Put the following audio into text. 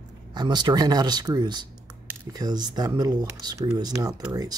I must have ran out of screws because that middle screw is not the right